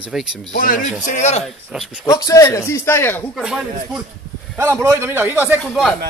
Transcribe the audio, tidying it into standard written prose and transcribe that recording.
See väiksem, siis Pane nüüd see nüüd ära. Raskuskott. Kaks veel ja siis täiega, kukerpallide spurt. Enam pole hoida midagi, iga sekund loeb.